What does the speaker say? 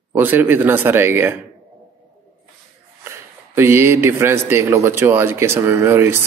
वो सिर्फ इतना सा रह गया है। तो ये डिफरेंस देख लो बच्चों आज के समय में और इस।